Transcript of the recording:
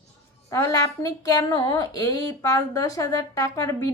তাহলে আপনি কেন এই 5-10 হাজার টাকার